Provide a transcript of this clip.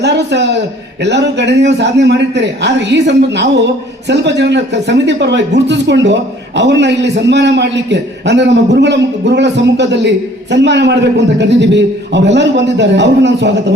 ಎಲ್ಲರೂ ಗಣನೀಯ ಸಾಧನೆ ಮಾಡಿರ್ತಾರೆ. ಆದ್ರೆ ಈ ಸಂದರ್ಭ ನಾವು ಸ್ವಲ್ಪ ಜನ ಸಮಿತಿ ಪರವಾಗಿ ಗುರುತಿಸ್ಕೊಂಡು ಅವ್ರನ್ನ ಇಲ್ಲಿ ಸನ್ಮಾನ ಮಾಡಲಿಕ್ಕೆ, ಅಂದ್ರೆ ನಮ್ಮ ಗುರುಗಳ ಸಮ್ಮುಖದಲ್ಲಿ ಸನ್ಮಾನ ಮಾಡಬೇಕು ಅಂತ ಕರೆದಿದ್ದೀವಿ. ಅವರೆಲ್ಲರೂ ಬಂದಿದ್ದಾರೆ, ಅವ್ರಿಗೂ ನಾನು ಸ್ವಾಗತ.